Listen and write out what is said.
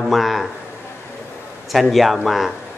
มา ชัญญามา